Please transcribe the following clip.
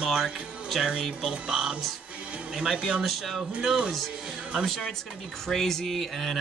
Mark, Jerry, both Bobs. They might be on the show. Who knows? I'm sure it's going to be crazy, and